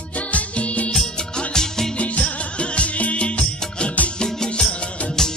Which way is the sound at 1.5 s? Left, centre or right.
Centre.